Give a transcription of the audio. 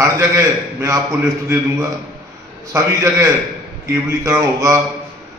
हर जगह मैं आपको लिस्ट दे दूंगा, सभी जगह केबलीकरण होगा।